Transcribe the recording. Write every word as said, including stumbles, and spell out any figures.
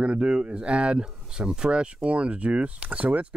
We're gonna do is add some fresh orange juice. So it's